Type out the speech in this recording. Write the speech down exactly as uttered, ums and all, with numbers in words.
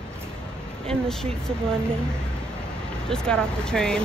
In the streets of London. Just got off the train.